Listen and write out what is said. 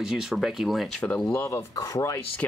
Use for Becky Lynch. For the love of Christ, can